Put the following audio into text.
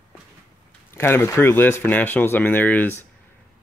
Kind of a crude list for nationals. I mean, there is